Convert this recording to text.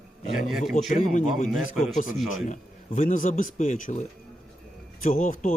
В Я ніяким чином отриманні вам не водійського перешкоджаю. посвідчення. Ви не забезпечили цього авто.